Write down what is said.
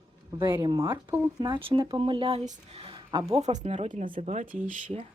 Very Marple, наче не помиляюсь, або в простонароді називають її ще